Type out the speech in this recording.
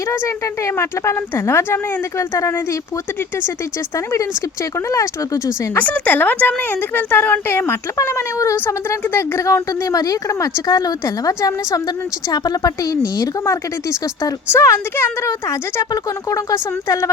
ఈ రోజు ఏంటంటే మట్లపాలెం తెల్లవారుజామున ఎందుకు వెళ్తారు అనేది పూర్తి డీటెయిల్స్ అయితే ఇచ్చేస్తాను. వీడియోని స్కిప్ చేయకుండా లాస్ట్ వరకు చూసేయండి. అసలు తెల్లవారుజామున ఎందుకు వెళ్తారు అంటే మట్లపాలెం అనే ఊరు సముద్రానికి దగ్గరగా ఉంటుంది. మరియు ఇక్కడ మత్స్యకారులు తెల్లవారుజామున సముద్రం నుంచి చేపలు పట్టి నేరుగా మార్కెట్కి తీసుకొస్తారు. సో అందుకే అందరూ తాజా చేపలు కొనుక్కోవడం కోసం.